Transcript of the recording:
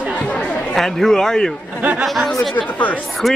And who are you? Queen Elizabeth I. Queen.